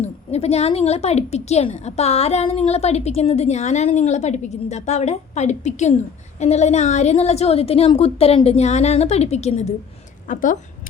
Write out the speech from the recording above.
ഇപ്പം ഞാൻ നിങ്ങളെ പഠിപ്പിക്കുകയാണ്. അപ്പോൾ ആരാണ് നിങ്ങളെ പഠിപ്പിക്കുന്നത്? ഞാനാണ് നിങ്ങളെ പഠിപ്പിക്കുന്നത്. അപ്പോൾ അവിടെ പഠിപ്പിക്കുന്നു എന്നുള്ളതിന് ആര് എന്നുള്ള ചോദ്യത്തിന് നമുക്ക് ഉത്തരമുണ്ട്, ഞാനാണ് പഠിപ്പിക്കുന്നത്. അപ്പോൾ